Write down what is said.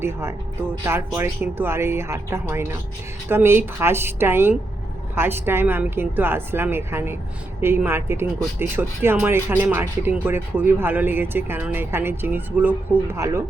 হয়। তো তারপরে কিন্তু আর এই হাটটা হয় না। তো আমি এই ফার্স্ট টাইম আমি কিন্তু আসলাম এখানে এই মার্কেটিং করতে। সত্যি আমার এখানে মার্কেটিং করে খুবই ভালো লেগেছে, কেননা এখানে জিনিসগুলো খুব ভালো।